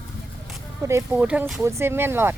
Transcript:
ผู้ใดปูทั้งปูนซีเมนต์หลอด